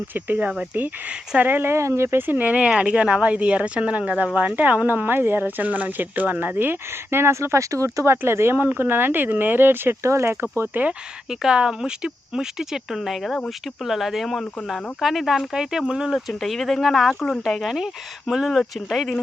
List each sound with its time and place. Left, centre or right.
0.1 s speech: right
1.6 s speech: right
2.2 s speech: right
4.9 s speech: right
8.2 s speech: right
10.0 s speech: right
10.7 s speech: right
11.3 s speech: centre
13.0 s speech: centre
16.1 s speech: centre
17.4 s speech: centre